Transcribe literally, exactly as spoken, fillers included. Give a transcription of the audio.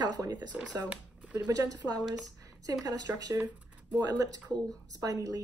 California thistle. So magenta flowers, same kind of structure, more elliptical spiny leaves.